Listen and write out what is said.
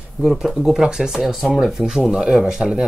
God praksis er å samle funksjoner øverst eller.